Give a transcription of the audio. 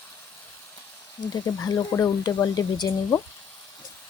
এটাকে ভালো করে উল্টে পাল্টে ভেজে নিব।